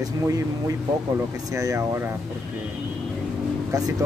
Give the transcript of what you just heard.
Es muy, muy poco lo que se hay ahora porque casi todo.